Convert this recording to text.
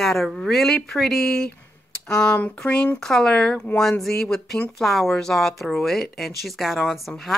Got a really pretty cream color onesie with pink flowers all through it, and she's got on some hot